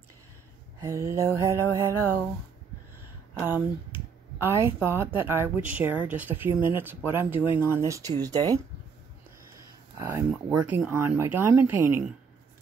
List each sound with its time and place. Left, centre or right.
0.7 s speech: centre
3.4 s speech: centre
9.9 s speech: centre